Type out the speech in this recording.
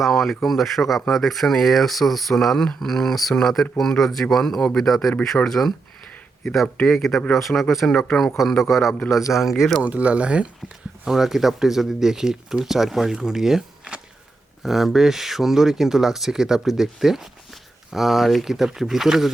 আসসালামু আলাইকুম দর্শক, আপনারা দেখছেন এএস সুনান, সুন্নাতের পুনরুজ্জীবন ও বিদাতের বিসর্জন কিতাবটি। এই কিতাবটি রচনা করেছেন ডক্টর খন্দকার আবদুল্লাহ জাহাঙ্গীর রহমতুল্লাহ আলাইহি। আমরা কিতাবটি যদি দেখি একটু চারপাশ ঘুরিয়ে, বেশ সুন্দরই কিন্তু লাগছে কিতাবটি দেখতে। আর এই কিতাবটির ভিতরে যদি